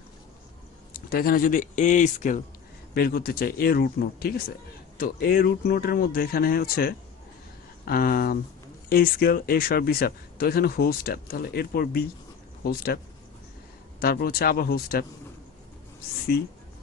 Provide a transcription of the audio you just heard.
তো এখানে যদি এ স্কেল বের করতে চাই, এ রুট নোট, ঠিক আছে? তো এ রুট নোটের মধ্যে এখানে হচ্ছে A scale, A sharp, B sharp। তো এখানে হোল স্টেপ, তাহলে এরপর B whole step, তারপর হচ্ছে আবার whole step, C.